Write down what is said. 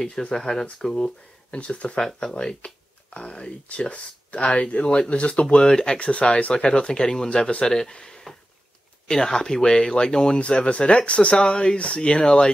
Teachers I had at school, and just the fact that, like, I like, just the word exercise, like, I don't think anyone's ever said it in a happy way. Like, no one's ever said exercise,